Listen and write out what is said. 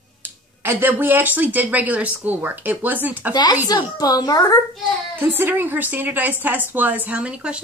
And then we actually did regular schoolwork. It wasn't a freebie. That's a bummer. Considering her standardized test was how many questions?